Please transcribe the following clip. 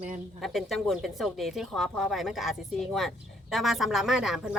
แม่นค่ะ มันเป็นจังบุญเป็นโชคดีที่ขอพอไปมันก็อาจสิสี่งวด แต่ว่าสำหรับมาดามเพิ่น